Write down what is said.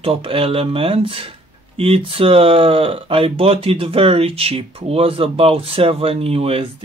Top Elements. It's I bought it very cheap, was about 7 USD.